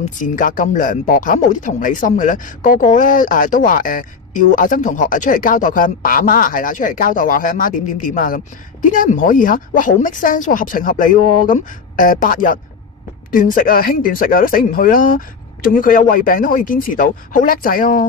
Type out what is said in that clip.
賤格、咁涼薄嚇，冇啲同理心嘅咧？個個咧都話要阿曾同學啊出嚟交代佢阿爸阿媽係啦，出嚟交代話佢阿媽點點點啊咁，點解唔可以嚇？哇，好 make sense 喎，合情合理喎，咁8日斷食啊，輕斷食啊，都死唔去啦！仲要佢有胃病都可以堅持到，好叻仔哦！